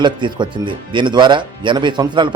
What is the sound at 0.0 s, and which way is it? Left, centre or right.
Speech, centre.